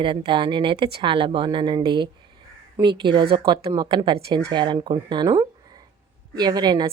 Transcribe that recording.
మీరంతా? నేనైతే చాలా బాగున్నానండి. మీకు ఈరోజు కొత్త మొక్కను పరిచయం చేయాలనుకుంటున్నాను. ఎవరైనా